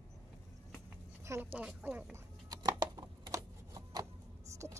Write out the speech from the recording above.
Hanap na lang ako ng iba. Sketch.